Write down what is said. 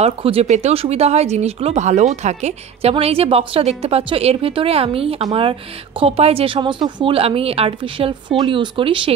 আর খুঁজে পেতেও সুবিধা হয়, জিনিসগুলো ভালোও থাকে। যেমন এই যে বক্সটা দেখতে পাচ্ছ, এর ভেতরে আমি আমার খোপায় যে সমস্ত ফুল আমি আর্টিফিশিয়াল ফুল ইউজ করি।